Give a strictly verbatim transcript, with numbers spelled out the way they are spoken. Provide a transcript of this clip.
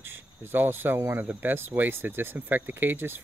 Is also one of the best ways to disinfect the cages.